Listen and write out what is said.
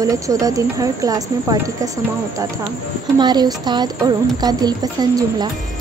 14 दिन हर क्लास में पार्टी का समा होता था। हमारे उस्ताद और उनका दिलपसंद जुमला।